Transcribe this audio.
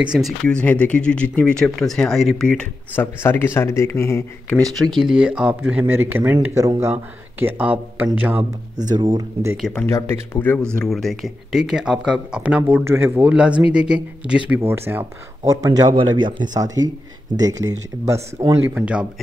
6 MCQs हैं। देखिए जी, जितनी भी चैप्टर्स हैं, I repeat, सब सारे के सारे देखने हैं। केमिस्ट्री के लिए आप जो है मैं रिकमेंड करूँगा कि आप पंजाब ज़रूर देखें, पंजाब टेक्स्ट बुक जो है वो ज़रूर देखें, ठीक है। आपका अपना बोर्ड जो है वो लाजमी देखें, जिस भी बोर्ड से आप, और पंजाब वाला भी अपने साथ ही देख लीजिए, बस ओनली पंजाब।